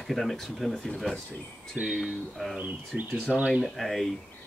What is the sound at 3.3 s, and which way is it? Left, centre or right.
Speech, centre.